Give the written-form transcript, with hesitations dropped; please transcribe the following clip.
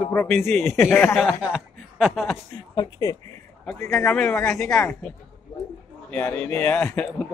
Provinsi. Iya. Oke. Oke Kang Kamil, makasih Kang. Ya hari ini ya.